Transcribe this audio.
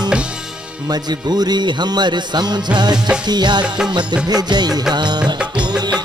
मजबूरी हमर समझा चिठिया तू मत भेजैहा।